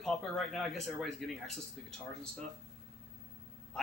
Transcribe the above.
Popular right now. I guess everybody's getting access to the guitars and stuff.